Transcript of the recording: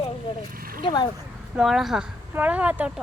இங்க பாருங்க, மிளகா தோட்டம்.